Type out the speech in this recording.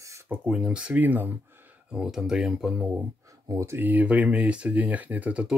С покойным Свином, вот, Андреем Пановым. Вот, и «Время есть, а денег нет» — это